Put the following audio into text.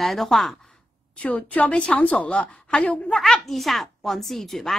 来的话，就要被抢走了，他就哇一下往自己嘴巴。